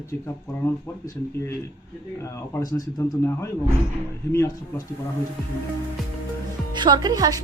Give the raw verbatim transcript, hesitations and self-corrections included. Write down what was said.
Check up করানোর পর পেশেন্টকে অপারেশনের সিদ্ধান্ত নেওয়া হয় এবং হেমি আর্থ্রোপ্লাস্টি করা হয়েছে পেশেন্টের। সরকারি হাসপাতাল।